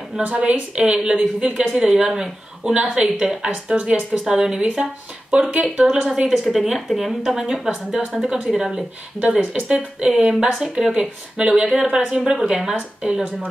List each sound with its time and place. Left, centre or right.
0.2 s a woman's voice: right
6.5 s a woman's voice: centre
9.2 s a woman's voice: right